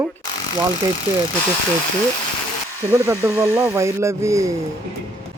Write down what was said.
వాళ్ళకైతే పెట్టేసుకోవచ్చు. కింద పెట్టడం వల్ల వైర్లు అవి.